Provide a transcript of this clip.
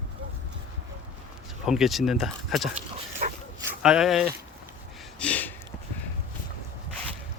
번개 짖는다. 가자. 아야야.